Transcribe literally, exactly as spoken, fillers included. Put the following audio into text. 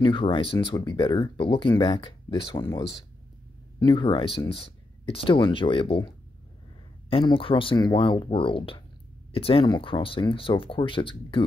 New Horizons would be better, but looking back, this one was. New Horizons. It's still enjoyable. Animal Crossing Wild World. It's Animal Crossing, so of course it's good.